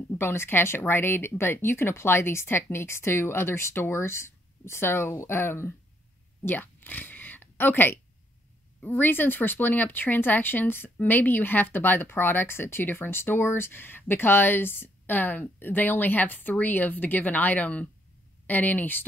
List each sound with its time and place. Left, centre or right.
0.2 s speech: left
6.4 s a sound: left
8.8 s speech: left